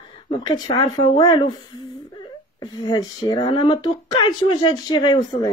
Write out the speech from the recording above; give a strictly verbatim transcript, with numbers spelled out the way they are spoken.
ما بقيتش عارفه والو في, في هذا الشيء. راه أنا ما توقعتش واش هذا الشيء غيوصل.